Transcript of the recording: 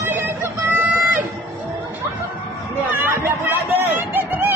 Abu Dhabi, Abu Dhabi.